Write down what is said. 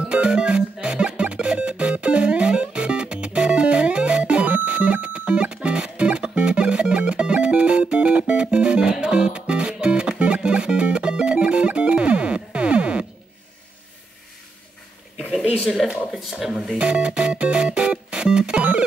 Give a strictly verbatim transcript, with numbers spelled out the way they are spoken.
Ik vind deze level altijd saai, man. Deze.